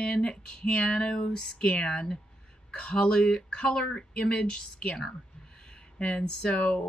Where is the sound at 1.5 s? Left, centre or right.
Left.